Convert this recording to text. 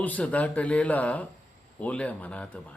पाऊस दाटलेला ओल्या मनात.